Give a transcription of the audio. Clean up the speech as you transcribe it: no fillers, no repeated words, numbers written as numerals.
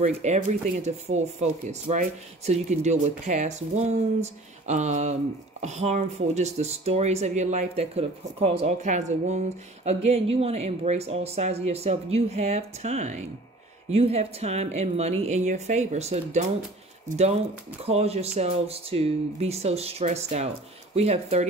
Bring everything into full focus, right? So you can deal with past wounds, harmful, just the stories of your life that could have caused all kinds of wounds. Again, you want to embrace all sides of yourself. You have time. You have time and money in your favor. So don't cause yourselves to be so stressed out. We have 30.